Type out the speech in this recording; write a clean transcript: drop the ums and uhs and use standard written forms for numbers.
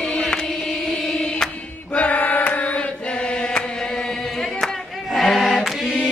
Birthday. Happy.